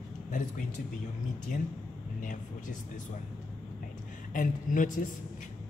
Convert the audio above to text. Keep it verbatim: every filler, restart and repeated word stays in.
That is going to be your median nerve, which is this one, right? And notice.